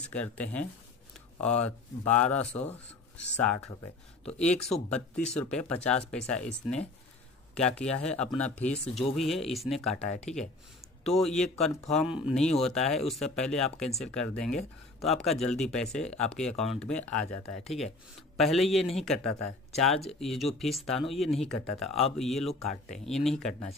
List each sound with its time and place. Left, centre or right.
0.1 s speech: centre
11.1 s speech: centre
17.6 s speech: left
18.4 s speech: centre